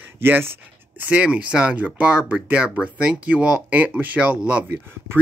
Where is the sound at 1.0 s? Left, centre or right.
Centre.